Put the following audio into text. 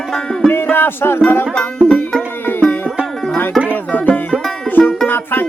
নিরাশার ঘর বান্ধিলে, ভাগ্যে যদি সুখ না থাকে।